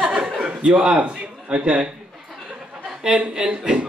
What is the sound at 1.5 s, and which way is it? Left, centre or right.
Speech, right.